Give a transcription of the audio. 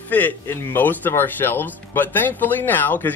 Fit in most of our shelves, but thankfully now, because